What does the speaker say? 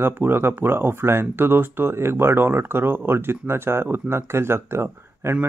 पूरा का पूरा ऑफलाइन। तो दोस्तों एक बार डाउनलोड करो और जितना चाहे उतना खेल सकते हो। एंड मैं।